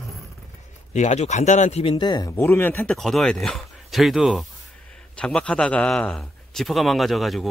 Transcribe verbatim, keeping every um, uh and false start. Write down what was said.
이게 아주 간단한 팁인데 모르면 텐트 걷어야 돼요. 저희도 장박하다가 지퍼가 망가져 가지고.